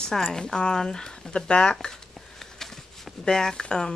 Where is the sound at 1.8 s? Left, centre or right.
Centre.